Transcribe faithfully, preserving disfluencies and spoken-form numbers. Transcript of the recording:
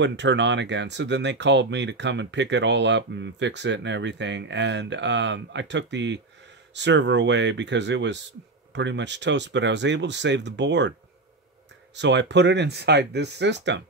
Wouldn't turn on again. So then they called me to come and pick it all up and fix it and everything. And um, I took the server away because it was pretty much toast, but I was able to save the board. So I put it inside this system.